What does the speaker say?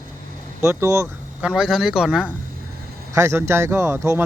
เปิดตัวกันไว้เท่านี้ก่อนนะ ใครสนใจก็โทรมา